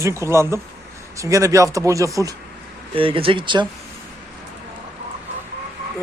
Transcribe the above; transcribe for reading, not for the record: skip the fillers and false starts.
Kullandım. Şimdi gene bir hafta boyunca full gece gideceğim.